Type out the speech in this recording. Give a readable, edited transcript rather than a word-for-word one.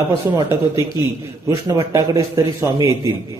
मनापासून वाटत होते की कृष्ण भट्टाकडेच तरी स्वामी येतील.